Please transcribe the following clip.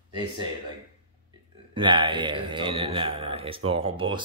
They say like, Nah, yeah, nah, it's all bullshit.